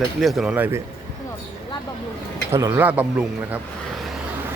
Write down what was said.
เรียกถนนอะไรพี่ ถนนลาดบำรุง ถนนราชบำรุงนะครับ